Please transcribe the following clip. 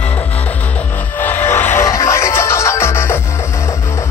(no speech)